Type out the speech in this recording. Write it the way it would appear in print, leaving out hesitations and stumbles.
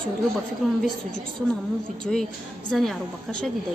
Бисёриҳо, ба фикрам, весь Тоҷикистон ҳамон видеои зани аробакаша дида.